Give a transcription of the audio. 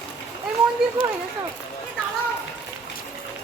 এই মন্দির কই? এসো।